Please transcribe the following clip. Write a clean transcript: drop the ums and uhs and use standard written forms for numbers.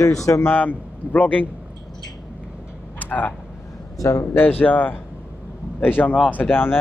Do some vlogging. So there's young Arthur down there.